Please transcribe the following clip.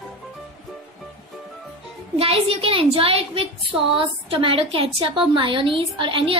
Guys, you can enjoy it with sauce, tomato ketchup or mayonnaise or any